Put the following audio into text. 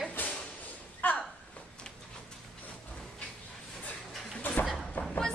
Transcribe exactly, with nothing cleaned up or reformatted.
Oh. So, was